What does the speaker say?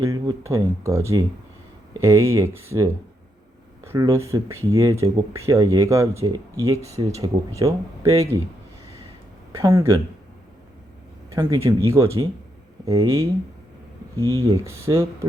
1부터 n까지 ax 플러스 b의 제곱 pi, 얘가 이제 2x 제곱이죠. 빼기 평균 지금 이거지. a 2x.